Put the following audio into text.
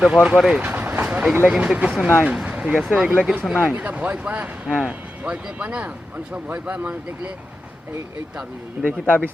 ভর করে, এগুলা কিন্তু কিছু নাই, ঠিক আছে? এগুলা কিছু নাই। এটা ভয় পায়। হ্যাঁ। ভয়তে পায় না, অনেক সময় ভয় পায় মানুষ দেখলে। এই তাবিজ। দেখি তাবিজ।